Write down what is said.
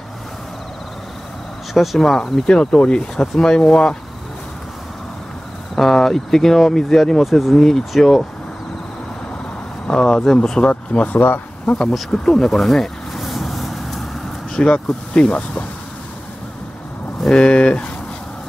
しかしまあ、見ての通り、さつまいもは、一滴の水やりもせずに一応、全部育っていますが、なんか虫食っとんね、これね。虫が食っていますと。